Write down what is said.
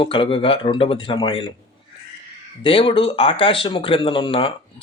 కలుగగా రెండవ దినమాయెను. దేవుడు ఆకాశము క్రిందనున్న.